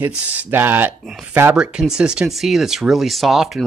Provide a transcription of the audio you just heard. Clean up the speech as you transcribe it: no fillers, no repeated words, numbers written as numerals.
It's that fabric consistency that's really soft and